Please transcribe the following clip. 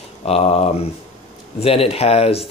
Then it has